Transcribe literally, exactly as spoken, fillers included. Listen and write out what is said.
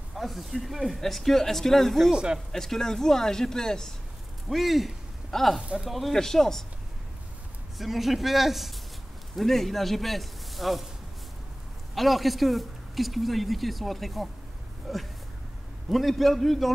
Ah, c'est sucré. Est-ce que, est-ce que l'un de vous, est-ce que l'un de vous a un G P S? Oui. Ah, attendez. Quelle chance. C'est mon G P S. Venez, il a un G P S. Ah. Alors, qu'est-ce que, qu'est-ce que vous avez indiqué sur votre écran? On est perdu dans